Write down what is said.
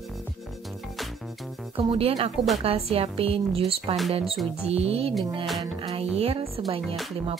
Kemudian aku bakal siapin jus pandan suji dengan air sebanyak 50